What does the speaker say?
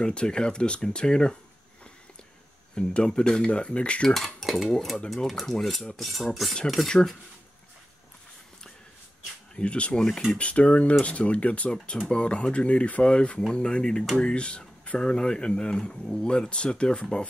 Going to take half of this container and dump it in that mixture, the milk, when it's at the proper temperature. You just want to keep stirring this till it gets up to about 185, 190 degrees Fahrenheit, and then let it sit there for about